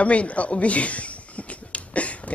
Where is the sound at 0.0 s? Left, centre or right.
Left.